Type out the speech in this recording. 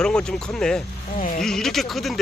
저런 건 좀 컸네. 네. 이렇게 크던데.